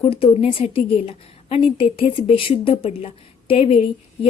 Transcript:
तोडण्यासाठी गेला आणि तेथेच बेशुद्ध पडला. त्यावेळी.